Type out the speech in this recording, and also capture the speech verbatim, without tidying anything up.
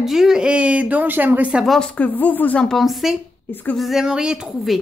Et donc j'aimerais savoir ce que vous vous en pensez et ce que vous aimeriez trouver.